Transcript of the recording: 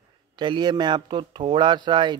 चलिए मैं आपको थोड़ा सा।